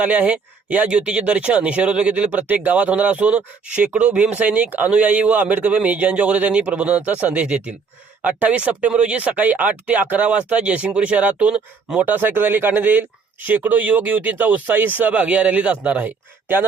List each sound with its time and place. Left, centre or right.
0.0 s speech: centre